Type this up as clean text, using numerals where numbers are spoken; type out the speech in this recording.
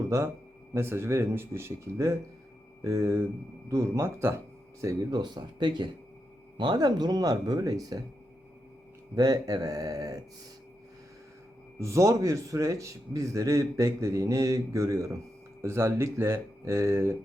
Burada mesajı verilmiş bir şekilde durmakta sevgili dostlar. Peki madem durumlar böyleyse ve evet, zor bir süreç bizleri beklediğini görüyorum. Özellikle